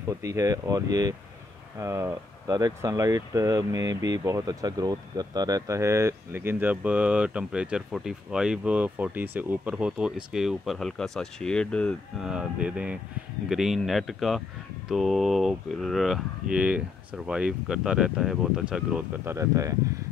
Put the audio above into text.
होती है और ये डायरेक्ट सनलाइट में भी बहुत अच्छा ग्रोथ करता रहता है। लेकिन जब टेम्परेचर 45-40 से ऊपर हो तो इसके ऊपर हल्का सा शेड दे दें ग्रीन नेट का, तो फिर ये सर्वाइव करता रहता है, बहुत अच्छा ग्रोथ करता रहता है।